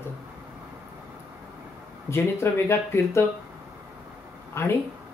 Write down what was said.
जनित्र वेगात फिरतं आणि.